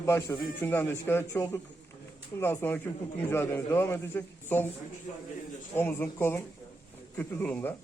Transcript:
Başladı. Üçünden de şikayetçi olduk. Bundan sonraki hukuk mücadelemiz devam edecek. Sol omuzum, kolum kötü durumda.